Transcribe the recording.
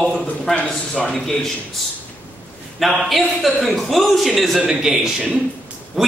Both of the premises are negations. Now, if the conclusion is a negation, we